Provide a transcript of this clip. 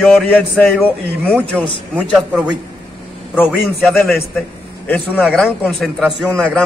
Y El Seibo y muchas provincias del este, es una gran concentración, una gran